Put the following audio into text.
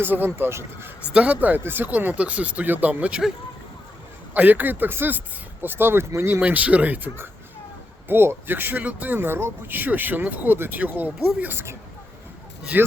Завантажити. Здогадайтесь, якому таксисту я дам на чай, а який таксист поставить мені менший рейтинг. Бо якщо людина робить щось, що не входить в його обов'язки, є